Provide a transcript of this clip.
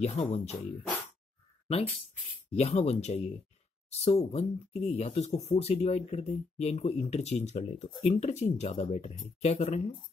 यहाँ 1 चाहिए, नाइस, यहाँ 1 चाहिए। सो 1 के लिए या तो इसको 4 से डिवाइड कर दें या इनको इंटरचेंज कर ले, तो इंटरचेंज ज़्यादा बेटर है। क्या कर रहे हैं?